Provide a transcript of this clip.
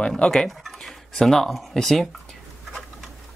Okay, so now you see.